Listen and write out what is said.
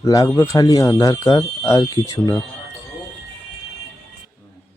লাগবে খালি আধার কার্ড, আর কিছু না।